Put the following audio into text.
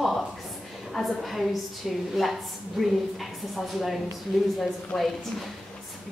As opposed to let's really exercise loads, lose loads of weight.